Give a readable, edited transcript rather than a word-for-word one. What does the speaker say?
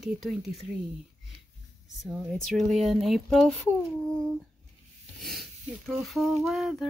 2023. So it's really an April Fool. April Fool weather.